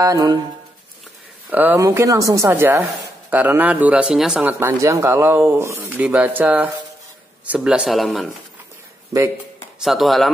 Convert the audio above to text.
Mungkin langsung saja karena durasinya sangat panjang kalau dibaca 11 halaman. Baik, satu halaman.